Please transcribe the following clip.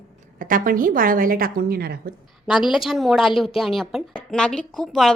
आता आपण ही वाळवायला टाकून घेणार आहोत. नागलीला छान मोड आले होते आणि आपण नागली खूप.